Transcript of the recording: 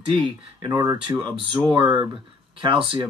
D in order to absorb calcium.